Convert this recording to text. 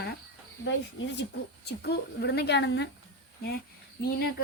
Guys, ഇത് ചിക്കു. ചിക്കു ഇവിടെ നിന്നൊക്കെയാണെന്ന് ഇങ്ങനെ മീനൊക്കെ.